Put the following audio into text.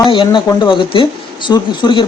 எண்ணை கொண்டு வகுத்து சுருக்கி.